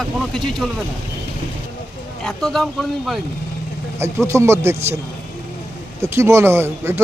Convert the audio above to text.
কোনো কিছুই চলবে না। এত দাম কোনোদিন পারিনি। আজ প্রথমবার দেখছেন, তো কি মনে হয় এটা?